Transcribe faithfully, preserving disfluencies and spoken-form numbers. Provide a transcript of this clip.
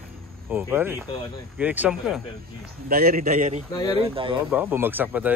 Oh, pare. Dito, ano eh. Exam ka. Diary, diary. Diary? Oo, baka bumagsak pa tayo.